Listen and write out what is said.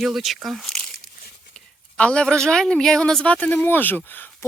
Гілочка. Але врожайним я його назвати не можу.